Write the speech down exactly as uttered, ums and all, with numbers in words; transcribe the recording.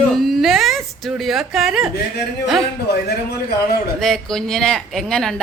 പിന്നെ സ്റ്റുഡിയോക്കാര്. വൈകുന്നേരം മുതൽ കാണാം ഇവിടെ. അതെ, കുഞ്ഞിനെ എങ്ങനെ.